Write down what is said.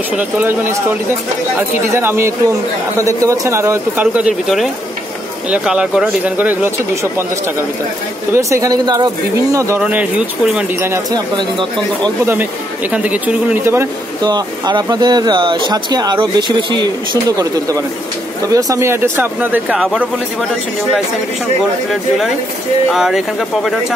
সোজা চলে আসবেন এই স্টলটিতে। আর কি ডিজাইন আমি একটু আপনারা দেখতে পাচ্ছেন, আরও একটু কারুকাজের ভিতরে এগুলো কালার করা, ডিজাইন করা, এগুলো হচ্ছে 250 টাকার ভিতরে। তো বেশ, এখানে কিন্তু আরও বিভিন্ন ধরনের হিউজ পরিমাণ ডিজাইন আছে, আপনারা কিন্তু অত্যন্ত অল্প দামে এখান থেকে চুড়িগুলো নিতে পারেন। তো আর আপনাদের সাজকে আরও বেশি বেশি সুন্দর করে তুলতে পারেন। তো বেশ, আমি অ্যাড্রেসটা আপনাদেরকে আবারও বলে দিব, এটা হচ্ছে new life imitation gold plate jewellery. আর এখানকার প্রপার্টি হচ্ছে।